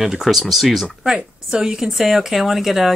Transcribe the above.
Into Christmas season. Right. So you can say, okay, I want to get a